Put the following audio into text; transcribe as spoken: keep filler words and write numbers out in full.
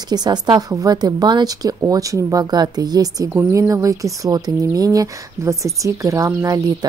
Состав в этой баночке очень богатый. Есть и гуминовые кислоты, не менее двадцати грамм на литр.